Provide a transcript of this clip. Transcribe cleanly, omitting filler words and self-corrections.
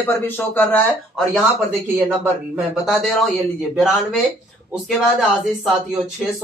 पर भी शो कर रहा है। और यहाँ पर देखिए ये नंबर मैं बता दे रहा हूँ, ये लीजिए 92। उसके बाद अजीज साथियों 600।